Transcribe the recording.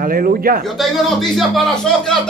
Aleluya. Yo tengo noticias para Sócrates.